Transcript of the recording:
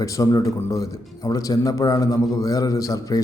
Pets ഹോമിലോട്ട് കൊണ്ടുപോയത്. അവിടെ ചെന്നപ്പോഴാണ് നമുക്ക് വേറൊരു സർപ്രൈസ്.